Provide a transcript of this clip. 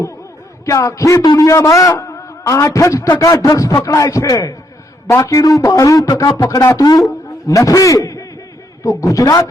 કે આખી દુનિયામાં 8 જ ટકા ડ્રગ્સ પકડાય છે, બાકીનું 92% પકડાતું નથી. તો ગુજરાત.